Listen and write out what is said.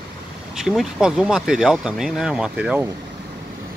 Acho que muito por causa do material também, né? O material.